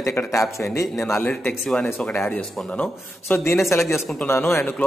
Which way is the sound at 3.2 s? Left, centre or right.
Left.